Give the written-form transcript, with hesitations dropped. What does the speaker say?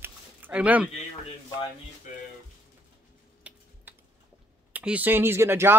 Amen. The gamer didn't buy me food. He's saying he's getting a job.